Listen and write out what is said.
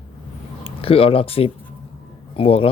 คือเอาหลักสิบบวกหลัก